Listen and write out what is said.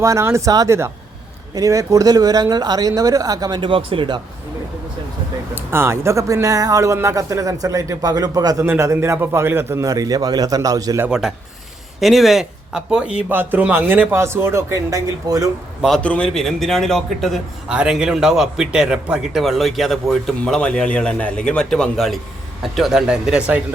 ആവാനാണ് സാധ്യത. എനിവേ, കൂടുതൽ വിവരങ്ങൾ അറിയുന്നവർ ആ കമൻറ്റ് ബോക്സിൽ ഇടാം. ഇതൊക്കെ പിന്നെ ആൾ വന്നാൽ കത്തുന്ന സെൻസർ ലൈറ്റ് പകലിപ്പോൾ കത്തുന്നുണ്ട്. അതെന്തിനാ അപ്പോൾ പകൽ കത്തുന്നത് അറിയില്ല. പകൽ കത്തേണ്ട ആവശ്യമില്ല, പോട്ടെ. എനിവേ, അപ്പോൾ ഈ ബാത്റൂം അങ്ങനെ പാസ്വേഡൊക്കെ ഉണ്ടെങ്കിൽ പോലും ബാത്റൂമിൽ പിന്നെ എന്തിനാണ് ലോക്ക് ഇട്ടത്? ആരെങ്കിലും ഉണ്ടാവും അപ്പിട്ട് എരപ്പാക്കിയിട്ട് വെള്ളം ഒഴിക്കാതെ പോയിട്ട് നമ്മളെ മലയാളികൾ തന്നെ, അല്ലെങ്കിൽ മറ്റ് ബംഗാളി മറ്റോ. അതാണ്ട് എന്ത് രസമായിട്ടുണ്ട്.